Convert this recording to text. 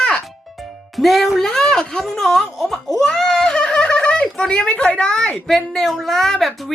เนลล่าครับน้องๆโอ้มาว้ายตัวนี้ยังไม่เคยได้ เป็นเนลล่าแบบท